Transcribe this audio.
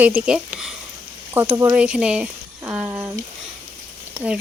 এদিকে কত বড় এখানে।